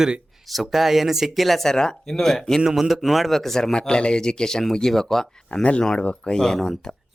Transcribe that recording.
ಸುಖ ಏನು ಸಿಕ್ಕಿಲ್ಲ ಸರ್. ಇನ್ನುವೇ? ಇನ್ನು ಮುಂದಕ್ಕೆ ನೋಡ್ಬೇಕು ಸರ್, ಮಕ್ಕಳೆಲ್ಲ ಎಜುಕೇಶನ್ ಮುಗಿಬೇಕು, ಆಮೇಲೆ ನೋಡ್ಬೇಕು ಏನು ಅಂತ.